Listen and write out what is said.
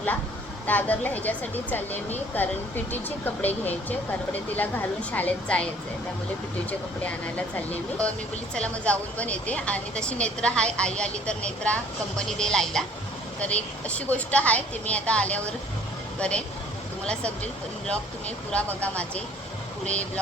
दादरला ह्याच्यासाठी चालले मी, कारण पीटीचे कपडे घ्यायचे, कारण कपडे तिला घालून शाळेत जायचं आहे, त्यामुळे पीटीचे कपडे आणायला चालले मी. मी बोलली चला मग जाऊन पण येते. आणि तशी नेत्रा हाय, आई आली तर नेत्रा कंपनी देईल आईला. तर एक अशी गोष्ट आहे, ते मी आता आल्यावर करेन, तुम्हाला समजेल. पण ब्लॉग तुम्ही पुरा बघा माझे पुढे ब्लॉग.